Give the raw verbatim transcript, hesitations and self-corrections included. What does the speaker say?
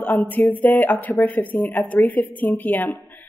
On Tuesday, October fifteenth at three fifteen p m.